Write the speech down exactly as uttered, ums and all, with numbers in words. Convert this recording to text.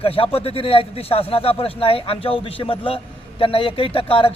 कशा पद्धतीने यायचं ते शासनाचा प्रश्न आहे. आमच्या ओबीसीमधलं त्यांना एकही टक्का आरक्षण.